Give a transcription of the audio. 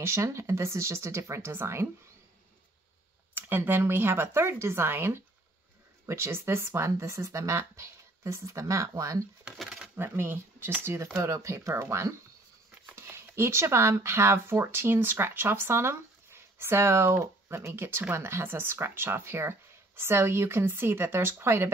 And this is just a different design. And then we have a third design, which is this one. This is the matte. This is the matte one. Let me just do the photo paper one. Each of them have 14 scratch offs on them. So let me get to one that has a scratch off here. So you can see that there's quite a bit.